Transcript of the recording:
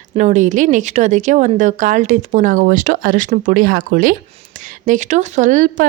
ನೋಡಿ ಇಲ್ಲಿ ನೆಕ್ಸ್ಟು ಅದಕ್ಕೆ ಒಂದು 1/4 ಟೀ ಸ್ಪೂನ್ ಆಗುವಷ್ಟು ಅರಿಶಿನ ಪುಡಿ ಹಾಕೊಳ್ಳಿ. ನೆಕ್ಸ್ಟು ಸ್ವಲ್ಪ.